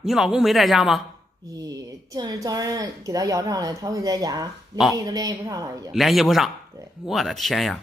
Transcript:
你老公没在家吗？咦，净是找人给他要账嘞，他会在家，联系都联系不上了，已经。联系不上。对。我的天呀！